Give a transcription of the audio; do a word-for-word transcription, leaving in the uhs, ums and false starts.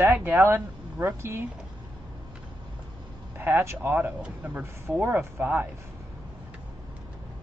Zac Gallen, rookie patch auto, numbered four of five.